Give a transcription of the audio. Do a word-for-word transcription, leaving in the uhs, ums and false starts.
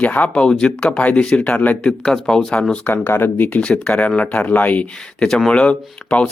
की हा पाऊस जितका फायदेशीर ठरला आहे तितकाच पाऊस हा नुकसानकारक देखील शेतकऱ्यांना ठरला आहे. त्याच्यामुळं पाऊस.